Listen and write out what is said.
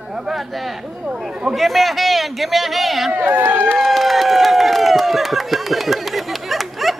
How about that? Well, give me a hand. Give me a hand.